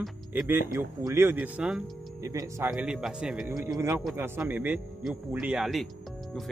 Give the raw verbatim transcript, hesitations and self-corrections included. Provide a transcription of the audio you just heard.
Ebyen, yo koule, yo desann, ebyen, sa rele basen vèsan. Yo vin rankontre ansanm, ebyen, yo koule ale. Yo fè.